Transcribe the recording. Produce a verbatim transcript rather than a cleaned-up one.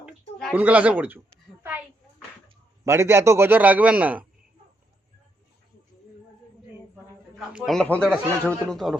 কোন ক্লাসে পড়ছো? বাড়িতে এত গজর রাখবেন না। আপনার ফোন থেকে একটা সিঙ্গেল ছবি তুলুন তো। আপনার।